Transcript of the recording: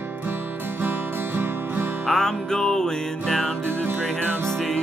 I'm going down to the Greyhound station.